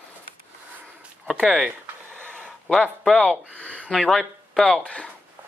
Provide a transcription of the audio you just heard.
Okay, left belt, I mean right belt.